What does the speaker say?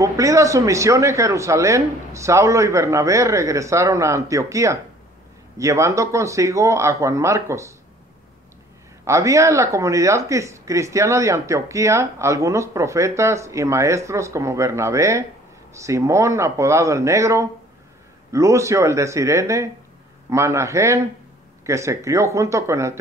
Cumplida su misión en Jerusalén, Saulo y Bernabé regresaron a Antioquía, llevando consigo a Juan Marcos. Había en la comunidad cristiana de Antioquía algunos profetas y maestros como Bernabé, Simón, apodado el Negro, Lucio el de Cirene, Manajén, que se crió junto con el